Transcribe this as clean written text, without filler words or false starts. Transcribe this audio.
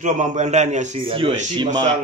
Mambo ya ndani ya siri. Sio heshima. Sana.